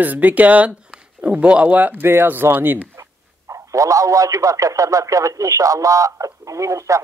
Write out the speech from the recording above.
بکەن و بۆ ئەوە بێ زانین. والله ئەو واجبە کە سەرمەت کەفت إن شاء الله مینم.